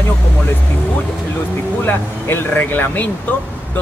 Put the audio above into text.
Como lo estipula el reglamento.